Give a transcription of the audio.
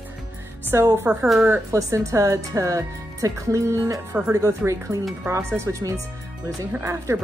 So for her placenta to clean, for her to go through a cleaning process, which means losing her afterbirth.